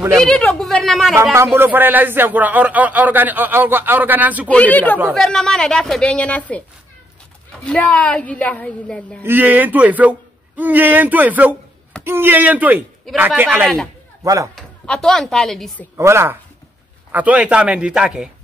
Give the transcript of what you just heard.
I di don gouvernement na da fɛ. Ban bolo fara la sisan kura ordonnance ko le bila. I di don gouvernement na da fɛ bɛɛ ɲɛna sɛ. La ilaha illallah. I ye n to yen fewu. N ye n to yen fewu. N ye n to yen. A kɛ Ala ye. Voilà. A tɔ n ta le di sɛ. Voilà. A tɔ ye ta mɛn di, i t'a kɛ.